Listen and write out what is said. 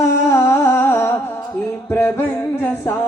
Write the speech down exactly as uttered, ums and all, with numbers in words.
ഈ പ്രപഞ്ച.